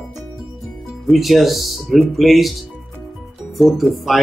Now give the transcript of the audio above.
which has replaced 4 to 5